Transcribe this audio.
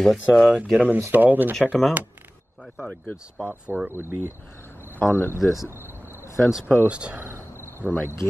Let's get them installed and check them out. So I thought a good spot for it would be on this fence post over my gate.